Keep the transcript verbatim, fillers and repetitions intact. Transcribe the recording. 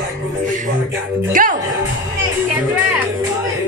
Go! Get dressed.